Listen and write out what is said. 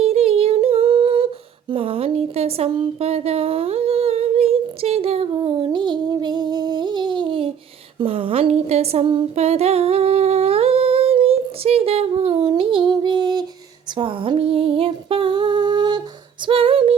మెరియును. మానిత సంపద విచ్చెదవు నీవే, మానిత సంపద విచ్చెదవు నీవే. స్వామి అయ్యప్ప స్వామి.